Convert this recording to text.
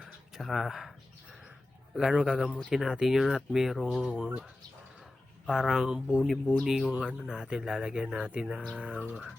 Tsaka gano'n gagamutin natin yun at merong parang buni-buni yung ano natin, lalagyan natin ng.